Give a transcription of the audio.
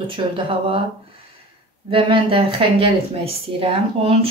Çöldə hava və mən də xəngəl etmək istəyirəm. Onun